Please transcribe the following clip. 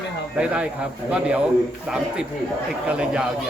ได้ครับ ก็เดี๋ยว 30 ติดกันเลยยาว